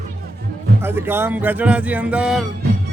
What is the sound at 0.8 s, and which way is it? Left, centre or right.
Speech, centre.